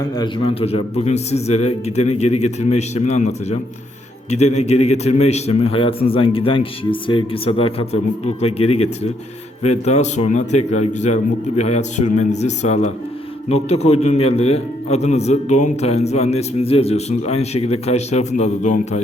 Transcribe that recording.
Ben Ercüment Hoca. Bugün sizlere gideni geri getirme işlemini anlatacağım. Gideni geri getirme işlemi hayatınızdan giden kişiyi sevgi, sadakat ve mutlulukla geri getirir ve daha sonra tekrar güzel, mutlu bir hayat sürmenizi sağlar. Nokta koyduğum yerlere adınızı, doğum tarihinizi ve anne isminizi yazıyorsunuz. Aynı şekilde karşı tarafın da adı, doğum tarihi.